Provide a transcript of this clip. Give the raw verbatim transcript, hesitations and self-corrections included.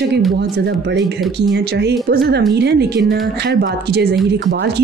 एक बहुत ज़्यादा बड़े घर की हैं, चाहे बहुत ज़्यादा अमीर हैं, लेकिन खैर बात की जाए ज़हीर इकबाल की।